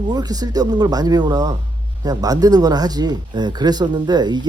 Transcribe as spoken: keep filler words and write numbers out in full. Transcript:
뭐 이렇게 쓸데없는 걸 많이 배우나, 그냥 만드는 거나 하지. 예, 그랬었는데 이게.